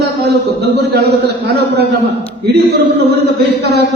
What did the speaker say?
ತಾಲೂಕು ಕಲಬುರಗಿ ಹಳದಲ್ಲ ಖಾನಾಪುರ ಗ್ರಾಮ. ಇಡೀ ಕುರುಬರನ್ನ ಊರಿಂದ ಬಹಿಷ್ಕಾರ.